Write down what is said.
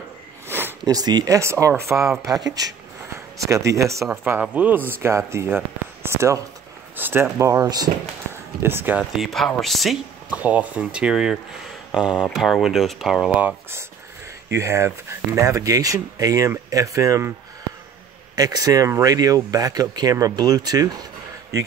It's the SR5 package. It's got the SR5 wheels. It's got the stealth step bars. It's got the power seat, cloth interior, power windows, power locks. You have navigation, AM, FM, XM radio, backup camera, Bluetooth. You